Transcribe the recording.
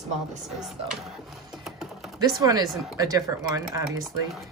Small this is though. This one is a different one, obviously.